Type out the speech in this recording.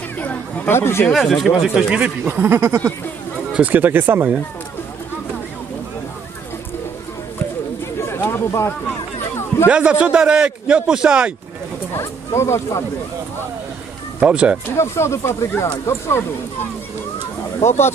No tak powinien leżeć, chyba że ktoś nie wypił. Wszystkie takie same, nie? Brawo, Bartek. Jazda przód, Darek! Nie odpuszczaj! Zobacz, Patryk. Dobrze. I do przodu, Patryk, graj, do przodu. Popatrz.